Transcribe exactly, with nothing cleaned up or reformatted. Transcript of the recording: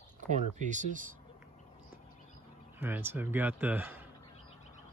Corner pieces. All right, so I've got the